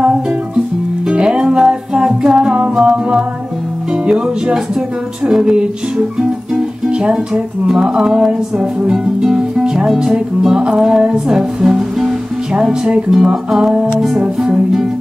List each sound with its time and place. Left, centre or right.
1.1 s music: centre
6.9 s speech: centre
7.6 s music: centre
14.2 s music: centre